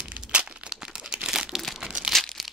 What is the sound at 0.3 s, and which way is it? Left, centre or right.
Crumpling, right.